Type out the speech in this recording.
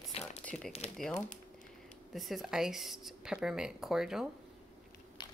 It's not too big of a deal. This is iced peppermint cordial.